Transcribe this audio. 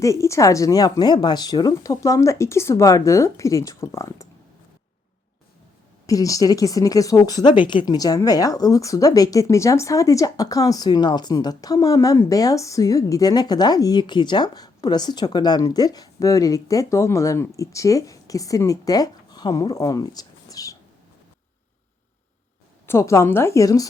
De iç harcını yapmaya başlıyorum. Toplamda 2 su bardağı pirinç kullandım. Pirinçleri kesinlikle soğuk suda bekletmeyeceğim veya ılık suda bekletmeyeceğim. Sadece akan suyun altında tamamen beyaz suyu gidene kadar yıkayacağım. Burası çok önemlidir. Böylelikle dolmaların içi kesinlikle hamur olmayacaktır. Toplamda yarım su